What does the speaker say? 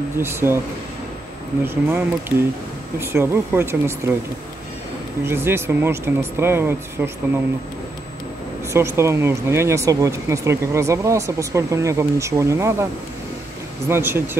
50. Нажимаем ОК. И все, вы входите в настройки. Также здесь вы можете настраивать все, что вам нужно. Я не особо в этих настройках разобрался, поскольку мне там ничего не надо. Значит,